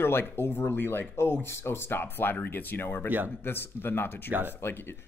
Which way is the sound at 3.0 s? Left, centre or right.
Right.